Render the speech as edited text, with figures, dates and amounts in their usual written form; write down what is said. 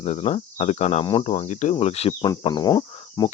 இருந்ததுன்னா அதுக்கான அமௌண்ட் வாங்கிட்டு உங்களுக்கு ஷிப்மெண்ட் பண்ணுவோம்.